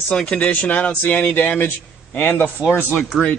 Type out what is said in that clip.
Excellent condition. I don't see any damage, and the floors look great.